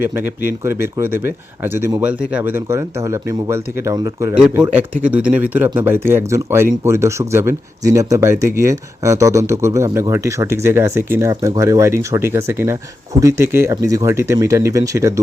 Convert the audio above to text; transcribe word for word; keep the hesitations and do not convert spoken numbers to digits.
আপনাকে প্রিন্ট করে বের করে দেবে। আর যদি মোবাইল থেকে আবেদন করেন, তাহলে আপনি মোবাইল থেকে ডাউনলোড করে। এরপর এক থেকে দুই দিনের ভিতরে আপনার বাড়িতে একজন ওয়ারিং পরিদর্শক যাবেন, যিনি আপনার বাড়িতে গিয়ে তদন্ত করবেন আপনার ঘরটি সঠিক জায়গায় আছে কিনা, আপনার ঘরে ওয়ারিং সঠিক আছে কিনা, খুঁটি থেকে আপনি যে ঘরটিতে মিটার নেবেন সেটা।